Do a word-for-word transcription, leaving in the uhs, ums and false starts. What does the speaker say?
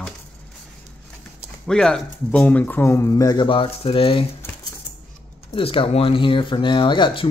We got Bowman Chrome Mega Box today. I just got one here for now. I got two.